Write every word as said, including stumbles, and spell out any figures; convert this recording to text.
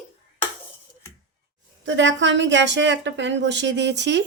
তো দেখো আমি গ্যাসে একটা প্যান বসিয়ে দিয়েছি।